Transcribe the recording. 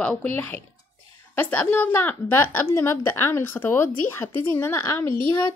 بقى وكل حاجة. بس قبل ما ابدا اعمل الخطوات دي هبتدي ان أنا اعمل ليها.